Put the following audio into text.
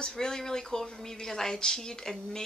It's really, really cool for me because I achieved a